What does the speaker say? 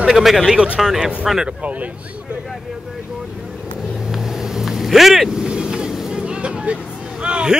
Nigga make a legal turn in front of the police. Hit it! Hit.